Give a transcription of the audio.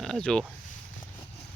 જો.